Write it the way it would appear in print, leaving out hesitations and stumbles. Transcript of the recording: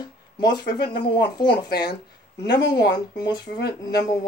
Most favorite number one foreigner fan. Number one, most favorite number